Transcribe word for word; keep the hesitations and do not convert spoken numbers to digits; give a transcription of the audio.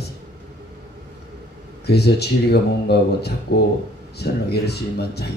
그래서 진리가 뭔가 하고 찾고 선을 애를 쓰지만 자기.